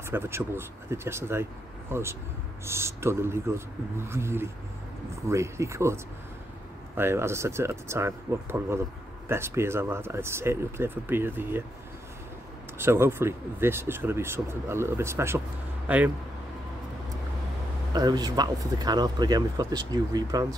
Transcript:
Forever Troubles I did yesterday was stunningly good, really, really good. As I said at the time, probably one of the best beers I've had, and it's certainly up there for beer of the year. So hopefully this is going to be something a little bit special. I just rattled through the can art, but again, we've got this new rebrand.